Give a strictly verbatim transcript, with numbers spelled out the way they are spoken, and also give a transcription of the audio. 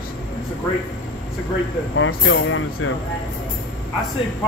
It's a great, it's a great thing. On a scale of one to ten. I say probably.